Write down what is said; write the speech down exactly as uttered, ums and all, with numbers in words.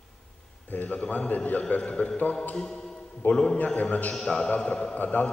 Eh, la domanda è di Alberto Bertocchi. Bologna è una città ad alta, ad alta